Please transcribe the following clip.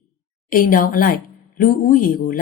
အိမ်ထောင်အလိုက်လူဦးရေကို